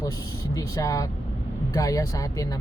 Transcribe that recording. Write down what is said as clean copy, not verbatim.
Tapos hindi siya gaya sa atin na.